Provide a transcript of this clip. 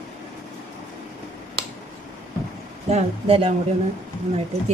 ഇതെല്ലാം കൂടി ഒന്ന് നന്നായിട്ട്.